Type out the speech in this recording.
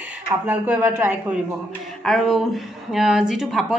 আপোনালোকেও এবাৰ ট্ৰাই কৰিব। আৰু যিটো ভাপত।